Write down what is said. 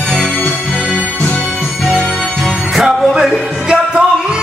カモメが飛ん。